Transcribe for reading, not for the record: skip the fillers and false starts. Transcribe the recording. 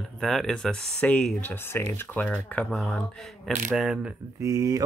That is a sage cleric, come on. And then the...